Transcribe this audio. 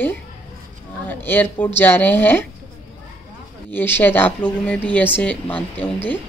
Airport जा रहे हैं। ये शायद आप लोगों में भी ऐसे मानते होंगे।